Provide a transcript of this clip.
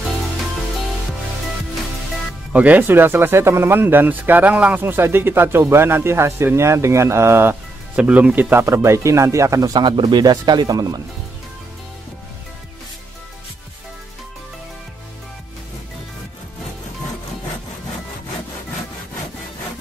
Oke, sudah selesai teman-teman, dan sekarang langsung saja kita coba nanti hasilnya dengan sebelum kita perbaiki nanti akan sangat berbeda sekali teman-teman.